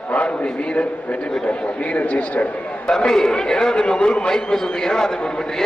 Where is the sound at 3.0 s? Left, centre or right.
Centre.